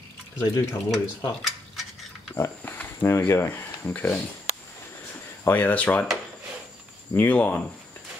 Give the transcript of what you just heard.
Because they do come loose. Fuck. Right, there we go. Okay. Oh yeah, that's right. Nulon.